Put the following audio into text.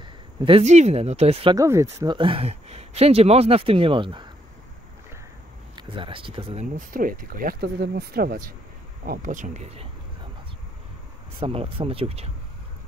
To jest dziwne, no to jest flagowiec. No. Wszędzie można, w tym nie można. Zaraz ci to zademonstruję, tylko jak to zademonstrować? O, pociąg jedzie. Zobacz. Sama ciuchcia.